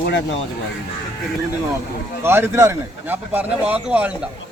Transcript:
കാര്യത്തിലറിയണേ, ഞാൻ ഇപ്പൊ പറഞ്ഞ വാക്ക് വാഴണ്ട.